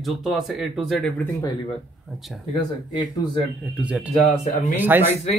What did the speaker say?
যত আছে A to Z everything পাইলিবা। ঠিক আছে, A to Z। A to Z। যা আছে। আর main price range.